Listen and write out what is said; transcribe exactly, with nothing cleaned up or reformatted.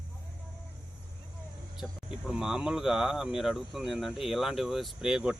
చెప్ప ఇప్పుడు మామూలుగా మీరు అడుగుతుంది ఏంటంటే ఎలాంటి స్ప్రే కొట్టాలి.